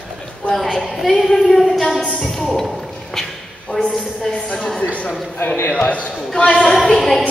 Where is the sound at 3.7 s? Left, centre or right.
Centre.